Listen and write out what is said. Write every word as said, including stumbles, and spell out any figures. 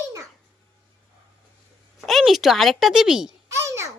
এই মিষ্টু, আরেকটা দিবি? এই নাও।